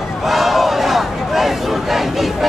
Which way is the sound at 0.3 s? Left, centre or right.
Centre.